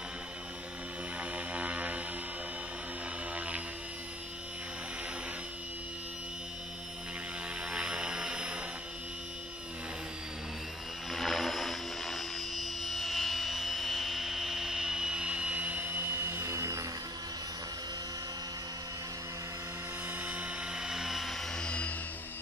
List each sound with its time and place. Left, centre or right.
1.2 s a sound: right
3.3 s music: right
7.7 s aircraft: centre
11.1 s aircraft: centre; by 16.8 s right
20.2 s helicopter: right
20.7 s helicopter: centre
21.5 s music: left